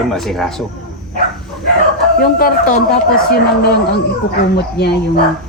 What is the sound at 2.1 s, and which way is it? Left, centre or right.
Speech, left.